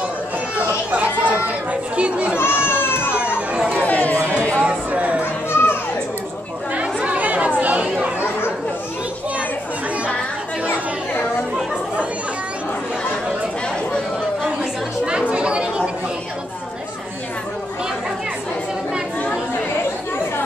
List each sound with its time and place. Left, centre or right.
0.6 s chatter: right
2.3 s a sound: left
3.3 s chatter: right
3.8 s chatter: left
4.6 s a sound: right
5.2 s children playing: left
6.7 s chatter: right
8.2 s chatter: left
14.4 s chatter: centre